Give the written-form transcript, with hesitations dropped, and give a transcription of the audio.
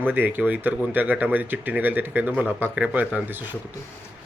मध्ये किंवा इतर कोणत्या गटामध्ये चिठ्ठी निघाली त्या ठिकाणी तुम्हाला पाखऱ्या पळताना दिसू शकतो.